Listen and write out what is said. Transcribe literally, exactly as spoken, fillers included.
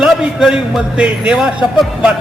गुलाबी कळी उमलते, देवा शपथ.